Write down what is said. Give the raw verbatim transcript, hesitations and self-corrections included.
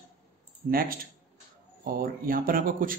Next, और यहाँ पर आपको कुछ।